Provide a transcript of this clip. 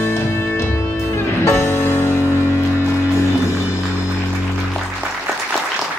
(no speech)